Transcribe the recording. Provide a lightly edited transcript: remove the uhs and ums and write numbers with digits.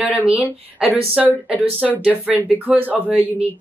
Know what I mean? It was so different because of her unique